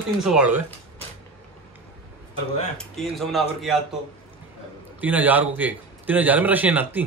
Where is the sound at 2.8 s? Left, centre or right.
Centre.